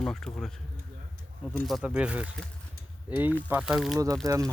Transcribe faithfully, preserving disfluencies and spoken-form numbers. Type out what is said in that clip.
নষ্ট করেছে, নতুন পাতা বের হয়েছে। এই পাতাগুলো যাতে আর।